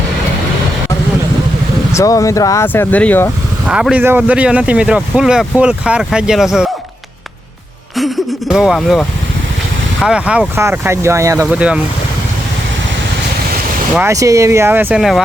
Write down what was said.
જો મિત્રો, આ છે દરિયો. આપણી જેવો દરિયો નથી મિત્રો, ફૂલ ફૂલ ખાર ખાઈ ગયેલો છે. જોવો આમ, જોવો, હવે હાવ ખાર ખાઈ ગયો. અહીંયા તો બધું આમ વાસી એવી આવે છે ને.